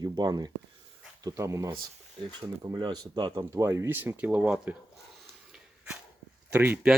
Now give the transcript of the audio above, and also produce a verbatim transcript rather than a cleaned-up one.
Юбани, то там у нас, якщо не помиляюся, да, там два і вісім кіловат, три і п'ять.